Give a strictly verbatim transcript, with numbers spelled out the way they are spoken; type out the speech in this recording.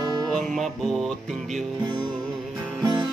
Ang mabuting Diyos.